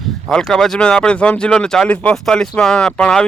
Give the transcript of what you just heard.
હલકા બજેટમાં આપણે સમજી લો ને 40-45માં પણ આવી.